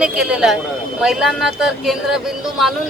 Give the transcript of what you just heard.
केलेलं आहे. महिलांना तर केंद्रबिंदू मानून.